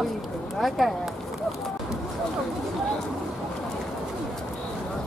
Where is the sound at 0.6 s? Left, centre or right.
Centre.